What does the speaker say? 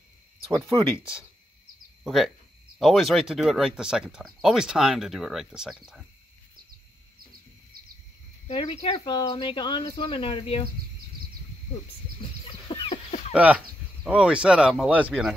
It's what food eats. Okay, always right to do it right the second time. Always time to do it right the second time. Better be careful, I'll make an honest woman out of you. Oops. I've always said I'm a lesbian at